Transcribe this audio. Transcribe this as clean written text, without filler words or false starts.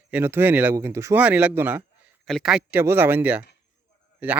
এনে থুয়ে নি লাগবো, কিন্তু সুহানি লাগতো না, খালি কাইটটা বোঝা বাইন দিয়া। এই যে।